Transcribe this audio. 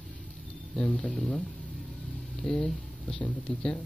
Yang kedua, oke, terus yang ketiga.